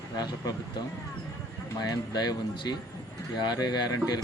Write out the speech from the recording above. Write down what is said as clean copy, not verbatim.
రాష్ట్ర ప్రభుత్వం మా యందు దయ ఉంచి ఈ 6 గ్యారంటీలు.